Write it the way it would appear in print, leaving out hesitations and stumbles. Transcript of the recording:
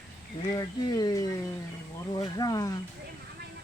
இது வச்சு ஒரு வருஷம்.